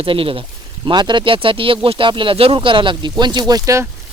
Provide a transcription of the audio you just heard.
चाललेलं होता. मात्र त्यासाठी एक गोष्ट आपल्याला जरूर करावं लागते. कोणची गोष्ट?